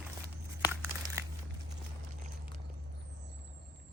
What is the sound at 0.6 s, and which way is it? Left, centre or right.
Crumpling, centre.